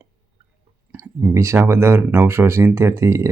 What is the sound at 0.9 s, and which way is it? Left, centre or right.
Speech, right.